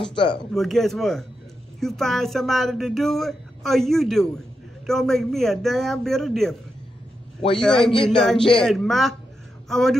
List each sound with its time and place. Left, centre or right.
0.1 s speech: left
0.5 s speech: centre
7.6 s speech: centre
7.9 s speech: left
8.6 s speech: centre